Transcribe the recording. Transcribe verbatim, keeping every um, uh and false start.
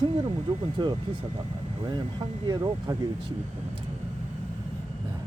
한 개는 무조건 저 비싸단 말이야. 왜냐면 한 개로 가격을 치기 때문에. 네.